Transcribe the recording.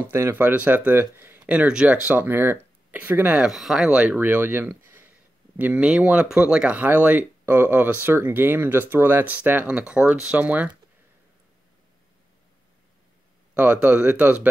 If I just have to interject something here, if you're going to have highlight reel, you may want to put like a highlight of a certain game and just throw that stat on the card somewhere. Oh, it does. It does.